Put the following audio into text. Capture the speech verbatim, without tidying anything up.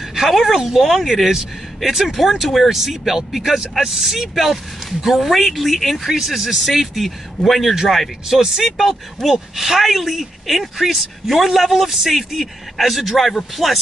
However long it is, it's important to wear a seatbelt because a seatbelt greatly increases the safety when you're driving. So a seatbelt will highly increase your level of safety as a driver. Plus,